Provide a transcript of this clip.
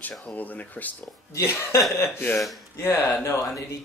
A hole in a crystal. Yeah. Yeah. Yeah, no, and he